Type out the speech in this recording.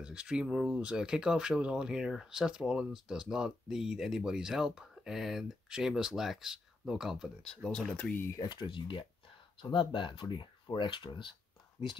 Extreme Rules kickoff shows on here. Seth Rollins does not need anybody's help, and Sheamus lacks no confidence. Those are the three extras you get. So not bad for extras. At least.